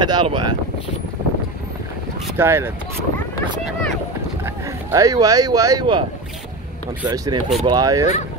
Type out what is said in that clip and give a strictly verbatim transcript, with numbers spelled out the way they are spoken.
أربعة تايلاند. أيوه أيوه أيوه، خمسة وعشرين فبراير.